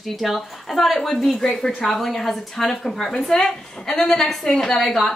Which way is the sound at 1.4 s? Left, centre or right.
Centre.